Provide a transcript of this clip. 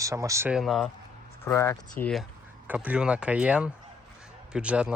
Наша машина в проєкті Каплюна Каєн. Бюджетна.